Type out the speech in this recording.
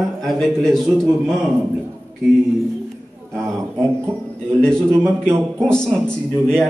Avec les autres membres qui ont consenti de réaliser.